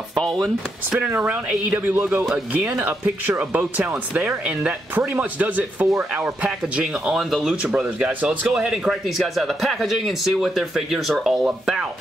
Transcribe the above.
Fallen. Spinning around, AEW logo again, a picture of both talents there, and that pretty much does it for our packaging on the Lucha Brothers, guys. So let's go ahead and crack these guys out of the packaging and see what their figures are all about.